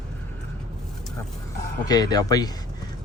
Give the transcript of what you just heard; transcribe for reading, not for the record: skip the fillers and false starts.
ครับ โอเค เดี๋ยวไป